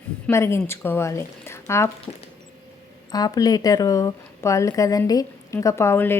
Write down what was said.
మరిగించుకోవాలి. Half litre పాలు కదండి, ఇంకా పావు.